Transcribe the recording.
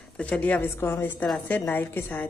तो चलिए अब इसको हम इस तरह से नाइफ की सहायता।